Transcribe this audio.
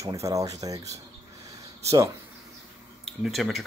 $25 worth of eggs. So, new temperature.